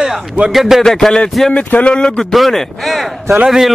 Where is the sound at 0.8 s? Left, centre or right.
Centre.